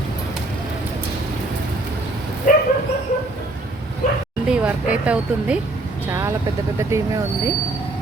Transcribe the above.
Work అయితే అవుతుంది. చాలా పెద్ద పెద్ద టీమే ఉంది.